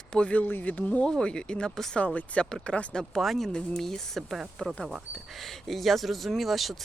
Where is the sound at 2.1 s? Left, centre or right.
Left.